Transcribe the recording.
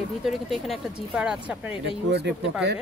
ভিতরে কিন্তু এখানে একটা জিপার আছে, আপনারা এটা ইউজ করতে পারবেন।